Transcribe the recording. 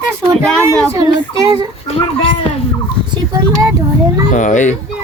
হ্যাঁ, এই।